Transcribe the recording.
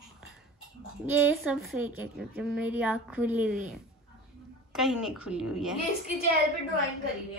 ये सब फेक है क्योंकि मेरी आँख खुली हुई है। कहीं नहीं खुली हुई है। ये इसके चेहरे पे ड्राइंग करी हुई है।